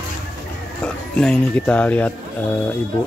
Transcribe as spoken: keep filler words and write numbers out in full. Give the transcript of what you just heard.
Nah, ini kita lihat uh, Ibu.